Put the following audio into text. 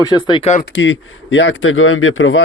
Się z tej kartki, jak te gołębie prowadzi.